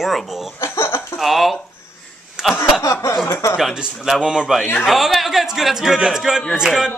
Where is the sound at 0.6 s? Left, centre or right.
Left.